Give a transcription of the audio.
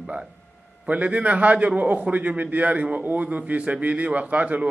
بعد. فالذين هاجروا وأخرجوا من ديارهم وأوذوا في سبيلي وقاتلوا.